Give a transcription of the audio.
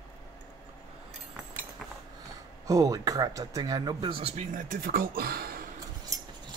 Holy crap, that thing had no business being that difficult.